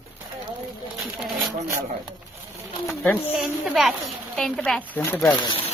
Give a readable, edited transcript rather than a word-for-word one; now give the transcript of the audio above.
Friends. 10th batch, 10th batch. 10th batch.